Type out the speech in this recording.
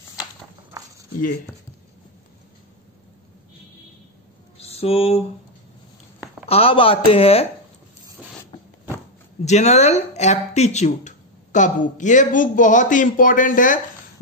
ये। सो अब आते हैं जनरल एप्टीट्यूड का बुक। ये बुक बहुत ही इंपॉर्टेंट है।